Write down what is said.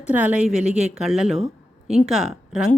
నక్షత్రాలై వెలిగే కళ్ళలో ఇంకా రంగు.